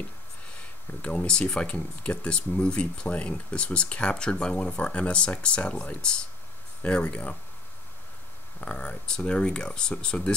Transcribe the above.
Here we go. Let me see if I can get this movie playing. This was captured by one of our MSX satellites. There we go. All right, so there we go. So this